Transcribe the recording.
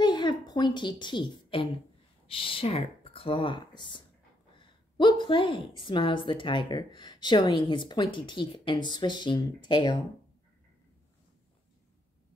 They have pointy teeth and sharp claws. We'll play, smiles the tiger, showing his pointy teeth and swishing tail.